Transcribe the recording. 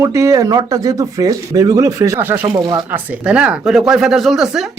মোটামুটি নটটা যেহেতু ফ্রেশ, বেবিগুলো ফ্রেশ আসার সম্ভাবনা আছে, তাই না? তো এটা কয় ফেদার চলতেছে?